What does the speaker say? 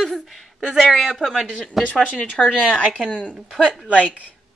This area, I put my dishwashing detergent. I can put like